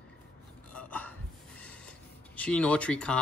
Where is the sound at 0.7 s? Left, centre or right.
Centre.